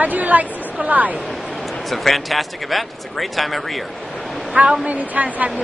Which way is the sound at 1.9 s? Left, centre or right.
Centre.